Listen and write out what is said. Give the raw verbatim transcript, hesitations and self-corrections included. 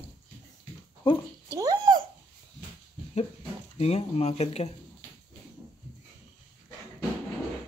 Oh. Tingnan mo. Yep. Hindi nga, umakyat ka.